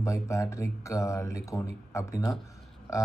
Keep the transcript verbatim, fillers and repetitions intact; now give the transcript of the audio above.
By Patrick Leconey அப்படின்னா.